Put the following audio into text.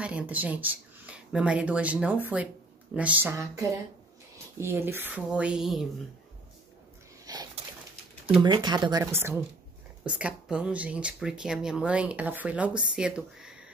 40, gente. Meu marido hoje não foi na chácara e ele foi no mercado agora buscar pão, gente, porque a minha mãe, ela foi logo cedo.